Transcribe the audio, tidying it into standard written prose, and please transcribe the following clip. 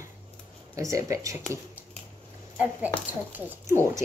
Or is it a bit tricky? A bit tricky. Oh dear.